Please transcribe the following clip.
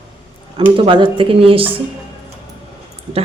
আমি তো বাজার থেকে নিয়ে এসেছি। এটা।